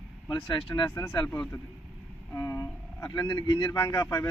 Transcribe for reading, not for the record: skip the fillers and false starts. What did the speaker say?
మళ్ళీ side stand వేస్తేనే self అవుతుంది. అట్లనే దీనికి ఇంజిన్ పరంగా 5.